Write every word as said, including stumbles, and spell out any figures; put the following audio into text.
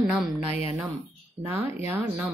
நம் நயனம், ந ய நம்.